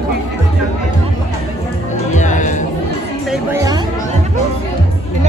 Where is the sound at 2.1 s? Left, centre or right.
Centre.